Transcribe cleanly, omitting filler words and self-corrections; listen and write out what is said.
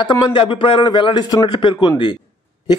మంది అభిప్రాయాలను వెల్లడిస్తున్నట్లు పేర్కొంది.